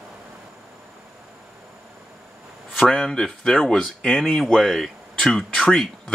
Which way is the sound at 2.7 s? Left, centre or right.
Centre.